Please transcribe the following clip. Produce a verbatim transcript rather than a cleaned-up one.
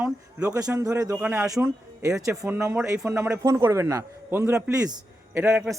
Location ধরে দোকানে আসুন। এই হচ্ছে ফোন নম্বর, এই ফোন নম্বরে ফোন করবেন না বন্ধুরা প্লিজ। এটার একটা।